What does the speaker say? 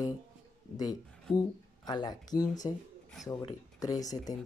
De U a la 15 sobre 370.